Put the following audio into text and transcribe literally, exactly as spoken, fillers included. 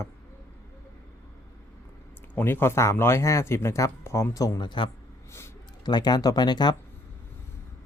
องค์นี้ขอสามร้อยห้าสิบนะครับ พร้อมส่งนะครับ รายการต่อไปนะครับ